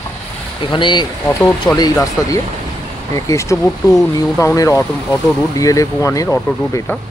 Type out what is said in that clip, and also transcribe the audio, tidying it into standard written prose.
এখানে অটো চলে এই রাস্তা দিয়ে, কেষ্টপুর টু নিউ টাউনের auto route, DLF 1-এর auto route এটা।